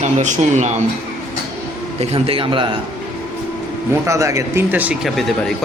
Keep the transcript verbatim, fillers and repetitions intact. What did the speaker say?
আমরা শুনলাম, এখান থেকে আমরা মোটা দাগে তিনটা শিক্ষা পেতে পারি।